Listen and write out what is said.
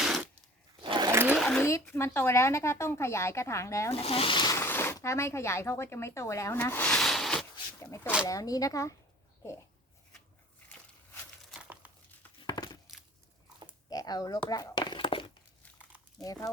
อันนี้มันโตแล้วนะคะ ต้องขยายกระถางแล้วนะคะ ถ้าไม่ขยายเขาก็จะไม่โตแล้วนะ จะไม่โตแล้วนี่นะคะโอเค แกะเอาลกรากออก เนี่ยเขา